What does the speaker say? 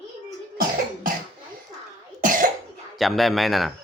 จำได้ไหมนั่นน่ะ